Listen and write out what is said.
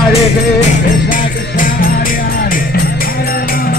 Hare Krishna Krishna Hare Hare.